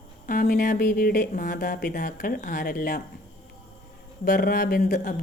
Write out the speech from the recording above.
ആമിന ബീവിയുടെ മാതാപിതാക്കൾ ആരെല്ലാം? ബർറ ബിന്ത്.